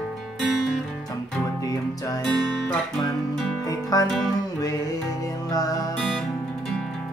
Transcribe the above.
ทำตัวเตรียมใจรับมันให้ทันเวลา